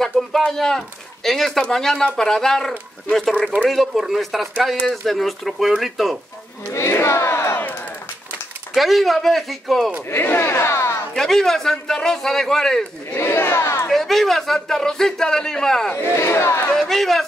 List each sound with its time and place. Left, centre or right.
0.5 s speech: centre
6.7 s crowd: left
8.7 s speech: centre
10.0 s speech: left
11.1 s speech: centre
13.1 s battle cry: left
13.8 s speech: centre
16.2 s speech: left
16.7 s speech: centre